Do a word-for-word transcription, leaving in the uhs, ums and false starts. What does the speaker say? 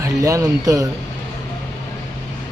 घडल्यानंतर.